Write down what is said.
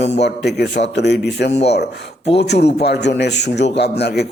November থেকে 17ই December প্রচুর উপার্জনের সুযোগ আপনাকে।